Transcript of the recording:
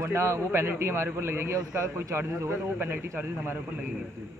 वरना वो पेनल्टी हमारे ऊपर लगेगी और उसका कोई चार्जेस होगा तो वो पेनल्टी चार्जेस हमारे ऊपर लगेंगे।